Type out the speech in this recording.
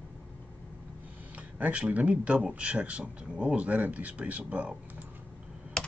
Actually, let me double check something. What was that empty space about?